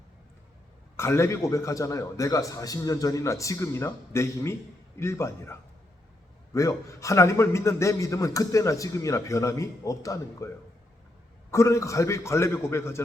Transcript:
갈렙이 고백하잖아요. 내가 40년 전이나 지금이나 내 힘이 일반이라. 왜요? 하나님을 믿는 내 믿음은 그때나 지금이나 변함이 없다는 거예요. 그러니까 갈렙이 고백하잖아요.